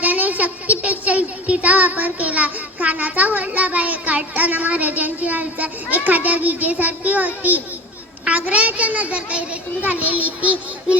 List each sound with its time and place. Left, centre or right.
0.0 s a child's voice: right